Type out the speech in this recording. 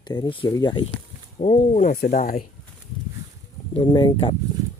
แต่นี่เขียวใหญ่ โอ้ น่าเสียดาย โดนแมงกัด